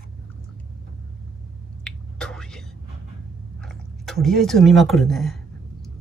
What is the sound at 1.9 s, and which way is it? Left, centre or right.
Whispering, centre.